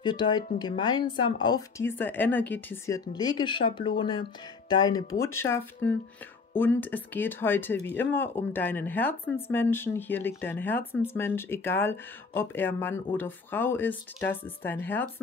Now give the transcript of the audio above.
Wir deuten gemeinsam auf dieser energetisierten Legeschablone deine Botschaften und es geht heute wie immer um deinen Herzensmenschen. Hier liegt dein Herzensmensch, egal ob er Mann oder Frau ist, das ist dein Herzensmensch.